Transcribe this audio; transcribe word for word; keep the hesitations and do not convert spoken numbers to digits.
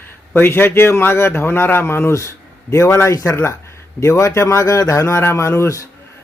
पैशाचे मागं धावणारा माणूस देवाला विसरला, देवाच्या मागं धावणारा माणूस.